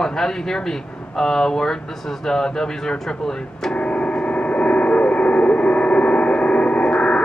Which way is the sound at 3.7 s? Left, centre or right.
Left.